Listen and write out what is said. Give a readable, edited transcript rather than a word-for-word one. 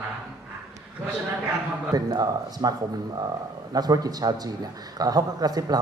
เพราะฉะนั้นการทำ เป็นสมาคมนักธุรกิจชาวจีนเนี่ยเขาก็กระซิบเรา